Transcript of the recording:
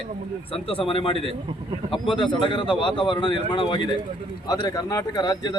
ಸಂತಸ ಮನೆ ಮಾಡಿದೆ. ಹಬ್ಬದ ಸಡಗರದ ವಾತಾವರಣ ನಿರ್ಮಾಣವಾಗಿದೆ. ಆದರೆ ಕರ್ನಾಟಕ ರಾಜ್ಯದ.